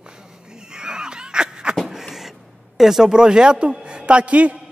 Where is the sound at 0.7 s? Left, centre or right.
Centre.